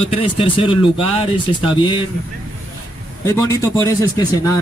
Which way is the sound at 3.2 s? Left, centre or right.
Centre.